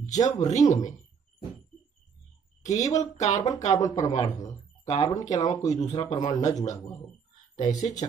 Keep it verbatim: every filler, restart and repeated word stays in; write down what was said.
जब रिंग में केवल कार्बन कार्बन परमाणु हो, कार्बन के अलावा कोई दूसरा परमाणु न जुड़ा हुआ हो, तो ऐसे।